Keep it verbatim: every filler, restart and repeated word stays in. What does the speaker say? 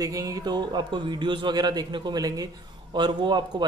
देखेंगे तो आपको वीडियोस वगैरह देखने को मिलेंगे और वो आपको।